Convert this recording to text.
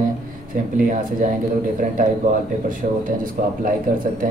Simply यहाँ से जाएंगे तो different type wallpaper show होते हैं जिसको अप्लाई कर सकते हैं।